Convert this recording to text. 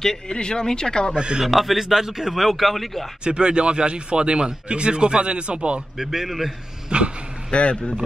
Porque ele geralmente acaba a bateria, né? A felicidade do Kevan é o carro ligar. Você perdeu uma viagem foda, hein, mano? O que que você ficou fazendo em São Paulo? Bebendo, né? É, bebendo.